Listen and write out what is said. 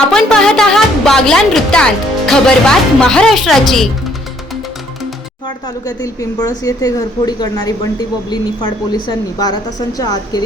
आपण पाहत आहात बागलाण वृत्तांत, खबरबात महाराष्ट्राची. निफाड तालुक्यातील पिंपळस येथे घरफोडी करणारी बंटी बबली निफाड पोलिसांनी 12 तासांच्या आत केली.